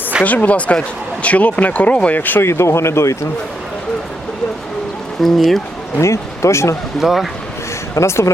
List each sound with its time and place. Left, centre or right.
0.3 s speech: left
2.5 s speech: left
5.2 s speech: centre
6.0 s speech: left
7.0 s speech: centre
7.9 s speech: left